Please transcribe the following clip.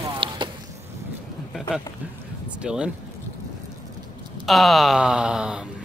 It's Dylan.